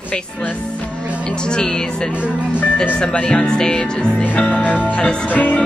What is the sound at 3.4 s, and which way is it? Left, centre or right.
Speech, centre.